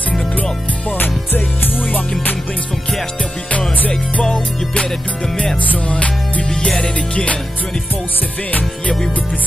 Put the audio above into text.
In the club for fun. Take three, rocking bling blings from cash that we earn. Take four, you better do the math, son. We be at it again, 24/7. Yeah, we represent.